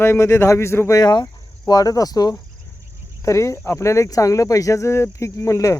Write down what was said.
मध्ये 10-20 रुपये हा वाढत असतो. तरी आपल्याला एक चांगलं पैशाचं पीक म्हणलं.